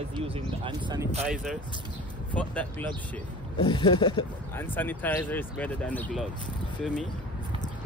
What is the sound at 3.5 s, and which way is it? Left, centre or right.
Speech, centre.